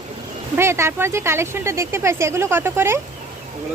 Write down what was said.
ভাইয়া, তারপর যে কালেকশনটা দেখতে পাচ্ছি এগুলো কত করে?